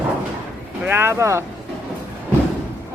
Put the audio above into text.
Bravo.